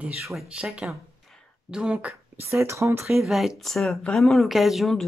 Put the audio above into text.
Des choix de chacun. Donc, cette rentrée va être vraiment l'occasion de